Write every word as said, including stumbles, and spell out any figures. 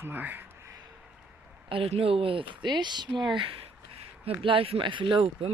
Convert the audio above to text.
Maar I don't know what het is, maar we blijven maar even lopen.